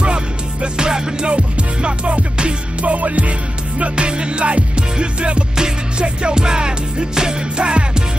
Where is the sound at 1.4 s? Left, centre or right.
Right.